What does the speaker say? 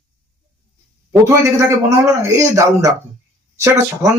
প্রথমে দেখে তাকে মনে হলো না এ দারুণ ডাক্তার, সেটা সাধারণ।